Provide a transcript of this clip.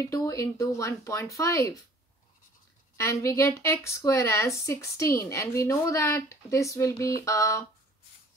2 into 1.5, and we get x square as 16, and we know that this will be a